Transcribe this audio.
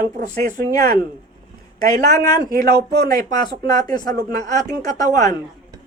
Ang proseso niyan. Kailangan hilaw po na ipasok natin sa loob ng ating katawan.